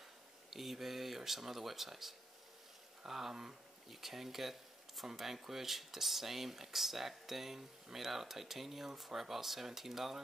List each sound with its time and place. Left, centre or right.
0.5 s speech: centre